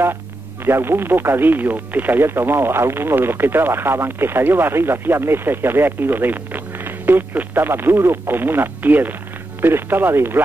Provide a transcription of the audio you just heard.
De algún bocadillo que se había tomado alguno de los que trabajaban, que salió barrido hacia mesa y se había caído dentro. Esto estaba duro como una piedra, pero estaba de blanco.